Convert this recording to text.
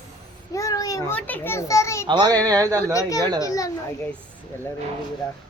ಇವರು ಈ ಊಟಕ್ಕೆ ಸರ್. ಅವಾಗ ಏನೋ ಹೇಳ್ದಲ್ಲ, ಈಗ ಹೇಳು. ಹಾಯ್ ಗೈಸ್, ಎಲ್ಲರೂ ಹೇಗಿದ್ದೀರಾ?